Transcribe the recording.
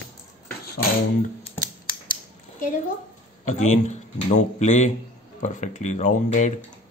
Sound. Again, no play, perfectly rounded.